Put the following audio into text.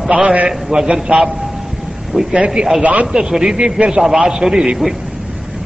कहाँ है मुअज़्ज़िन साहब? कोई कहे कि अजान तो सुनी थी, फिर आवाज सुनी नहीं कोई।